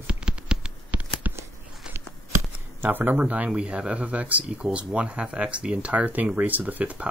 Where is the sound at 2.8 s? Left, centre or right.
Right.